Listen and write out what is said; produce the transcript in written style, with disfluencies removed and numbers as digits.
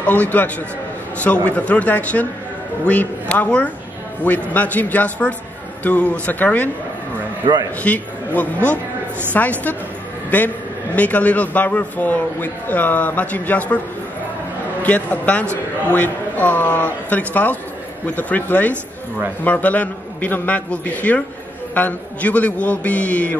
Only two actions. So with the third action, we power with Majim Jasper to Zakarian. Right. He will move, sidestep, then make a little barrier for with Majim Jasper. Get advanced with Felix Faust with the free plays. Right. Marvella and Venom Mac will be here, and Jubilee will be